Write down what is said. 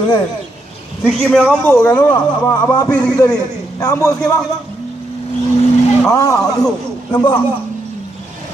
Kan? Sikit punya rambut kan nampak? Abang Hafiz kita ni. Rambut sikit bang. Ah, tu. Nampak?